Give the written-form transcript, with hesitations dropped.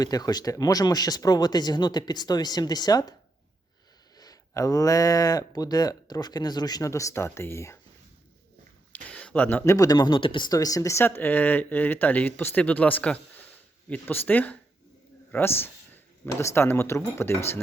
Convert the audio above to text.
Хочете. Можемо ще спробувати зігнути під 180, але буде трошки незручно достати її. Ладно, не будемо гнути під 180. Віталій, відпусти, будь ласка, відпусти. Раз. Ми достанемо трубу, подивимося.